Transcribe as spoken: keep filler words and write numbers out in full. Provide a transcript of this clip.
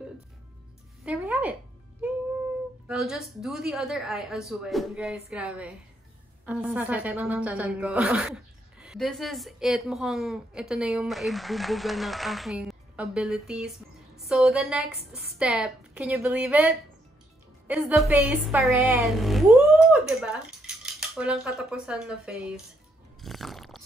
There we have it. I'll just do the other eye as well. Guys, grabe. Ang sakit ng tiyan ko. This is it. Mukhang ito na yung maibubuga ng aking abilities. So, the next step, can you believe it? Is the face pa rin. Woo! Diba? Walang katapusan na face.